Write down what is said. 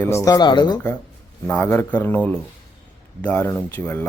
వస్తాడా అడుగు? నాగర్ కర్నూలు దారి నుంచి వెళ్ళాలి.